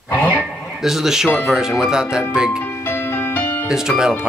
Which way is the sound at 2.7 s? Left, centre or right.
Left.